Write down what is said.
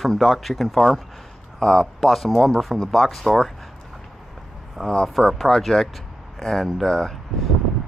From Doc Chicken Farm. Bought some lumber from the box store for a project, and